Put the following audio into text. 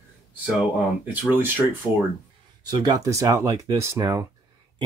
So it's really straightforward. So I've got this out like this now.